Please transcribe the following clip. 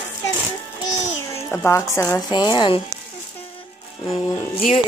A box of a fan. Do you?